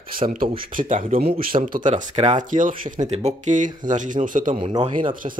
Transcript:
Jsem to už přitáhl domů, už jsem to teda zkrátil, všechny ty boky, zaříznul se tomu nohy, natře se.